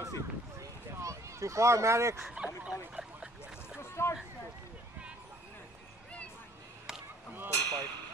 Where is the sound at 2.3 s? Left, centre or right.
Centre.